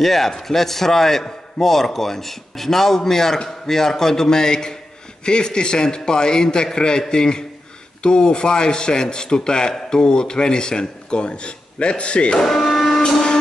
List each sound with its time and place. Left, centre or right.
0.0 s a man's voice: centre; by 12.4 s left
12.4 s printer: centre